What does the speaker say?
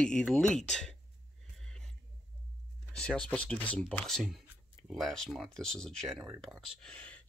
Elite. See, I was supposed to do this unboxing last month. This is a January box.